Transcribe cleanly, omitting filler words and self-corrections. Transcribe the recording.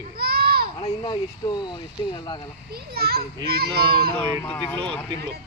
ಅಣ್ಣ, ಇನ್ನೂ ಎಷ್ಟು ತಿಂಗಳೆಲ್ಲ ಆಗಲ್ಲ? ಇನ್ನ ಒಂದು 8 ತಿಂಗಳು, 10 ತಿಂಗಳು.